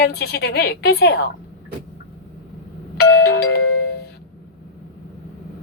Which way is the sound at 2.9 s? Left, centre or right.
Left.